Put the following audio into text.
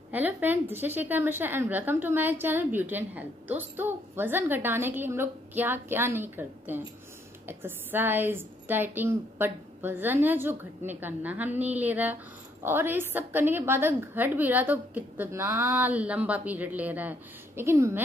Hello friend, this is Shikha Mishra and welcome to my channel Beauty and Health. दोस्तों, वजन घटाने के लिए हम लोग क्या क्या नहीं करते हैं, exercise, dieting, but वजन है जो घटने का नाम नहीं ले रहा। और इस सब करने के बाद अगर घट भी रहा तो कितना लंबा पीरियड ले रहा है। लेकिन मैं